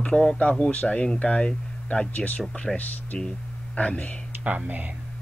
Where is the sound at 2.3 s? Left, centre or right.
Left.